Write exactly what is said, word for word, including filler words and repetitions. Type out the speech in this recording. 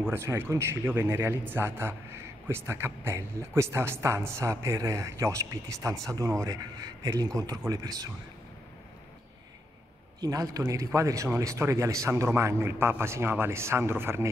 Inaugurazione del concilio venne realizzata questa cappella, questa stanza per gli ospiti, stanza d'onore per l'incontro con le persone. In alto nei riquadri sono le storie di Alessandro Magno, il Papa si chiamava Alessandro Farnese.